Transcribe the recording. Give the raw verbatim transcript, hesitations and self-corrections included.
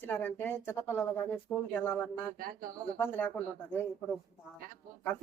ఇచ్చినారంటే చిన్నపిల్లలు కానీ స్కూల్కి వెళ్ళాలన్నా ఇబ్బంది లేకుండా ఉంటుంది. ఇప్పుడు.